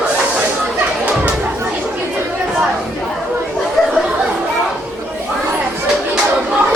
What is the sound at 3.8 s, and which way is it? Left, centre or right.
Chatter, centre.